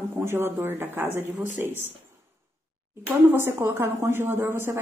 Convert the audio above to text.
No congelador da casa de vocês. E quando você colocar no congelador, você vai